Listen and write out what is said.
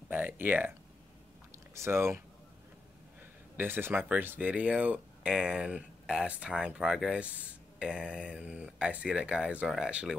But yeah, so this is my first video, and as time progresses and I see that guys are actually